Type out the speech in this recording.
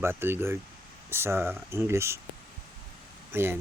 Bottle gourd sa English. Ayan.